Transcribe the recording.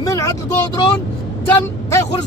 من عند الكودرون حتى تيخرج.